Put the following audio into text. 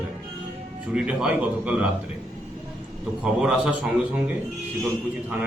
চুরিটা হয় গতকাল রাত্রে। তো খবর আসার সঙ্গে সঙ্গে শীতলকুচি থানার।